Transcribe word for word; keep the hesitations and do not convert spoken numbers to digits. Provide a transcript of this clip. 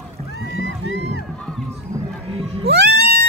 Lane two, the School of Asian.